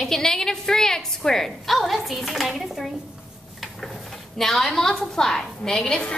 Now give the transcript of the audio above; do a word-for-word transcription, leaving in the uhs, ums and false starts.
Make it negative three x squared. Oh, that's easy, negative three. Now I multiply negative three.